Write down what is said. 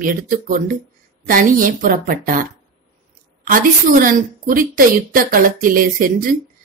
எடுத்துக்கொண்டு தனியே புறப்பட்டார். அதிசூரன் குறித்த யுத்த களத்திலே சென்று